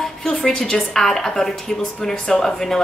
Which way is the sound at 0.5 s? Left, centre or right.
Centre.